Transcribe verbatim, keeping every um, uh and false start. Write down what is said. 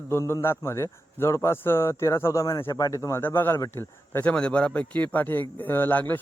दोन दोन दातमध्ये जवळपास अ, तेरा चौदा महिन्याच्या पाठी तुम्हाला त्या बघायला भेटतील. त्याच्यामध्ये बऱ्यापैकी पाठी अ, लागले.